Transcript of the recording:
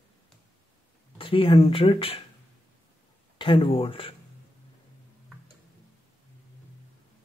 310 volt.